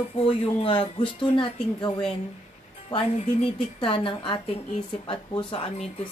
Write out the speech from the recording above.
Po yung gusto nating gawin, kung ano dinidikta ng ating isip at puso, I mean to.